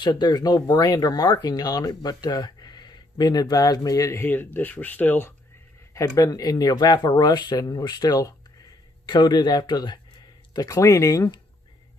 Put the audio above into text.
Said there's no brand or marking on it, but Ben advised me this was still had been in the evaporust and was still coated after the cleaning.